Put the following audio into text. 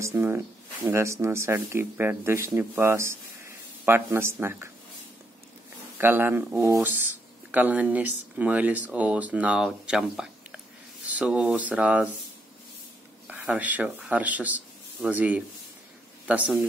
گژھنہٕ سڑکہِ پٮ۪ٹھ دٔچھنہِ پاسہٕ پٹنس نکھٕ۔ کلہنِس مٲلِس اوس ناو چمپک۔ سُہ اوس راز ہرشس وزیٖر۔ تسُنٛد۔